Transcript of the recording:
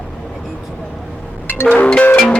Ve iyi ki de var.